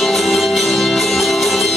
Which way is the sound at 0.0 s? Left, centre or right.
Centre.